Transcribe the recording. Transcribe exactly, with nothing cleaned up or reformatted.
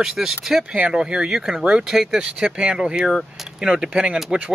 This tip handle here, you can rotate this tip handle here, you know, depending on which way.